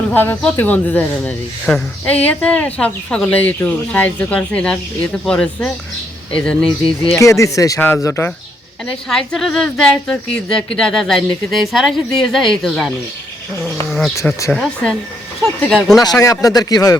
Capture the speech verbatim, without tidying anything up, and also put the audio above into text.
ভাবে প্রতিবন্ধী ধরনেরই এই ইয়েতে সব সকলে একটু সাহায্য করছে, এনার ইয়েতে পড়েছে, এই জন্য দিয়ে দিয়ে। কে দিচ্ছে এই সাহায্যটা? মানে সাহায্যটা তো দেয় তো কি দেয়, কি দাদা জানি, কিন্তু এই সারা সে দিয়ে যায়, এই তো জানি। আচ্ছা আচ্ছা। বুঝছেন, সত্যিকার। ওনার সঙ্গে আপনাদের কিভাবে?